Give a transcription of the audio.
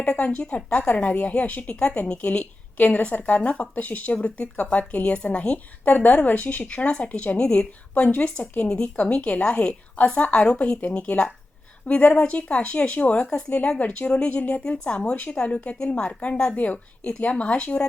पर्यटकांची थट्टा करणारी आहे, अशी टीका त्यांनी केली. केंद्र सरकारनं फक्त शिष्यवृत्तीत कपात केली असं नाही, तर दरवर्षी शिक्षणासाठीच्या निधीत 25% निधी कमी केला आहे, असा आरोपही त्यांनी केला. विदर्भाची काशी अशी ओळख असलेल्या गडचिरोली जिल्ह्यातील चामोर्शी तालुक्यातील मार्कंडा देव इथल्या महाशिवरात्री.